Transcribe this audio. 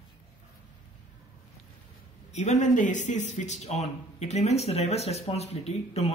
Even when the AC is switched on, it remains the driver's responsibility to